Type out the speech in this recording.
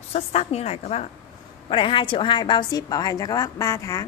Xuất sắc như này các bác ạ. Con này 2,2 triệu bao ship, bảo hành cho các bác 3 tháng.